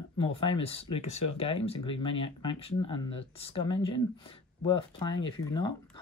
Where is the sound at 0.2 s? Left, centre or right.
Centre.